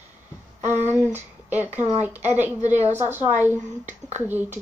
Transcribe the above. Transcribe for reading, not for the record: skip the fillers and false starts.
And it can like edit videos. That's why I created.